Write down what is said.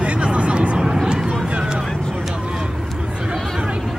Det är nästan samma sak.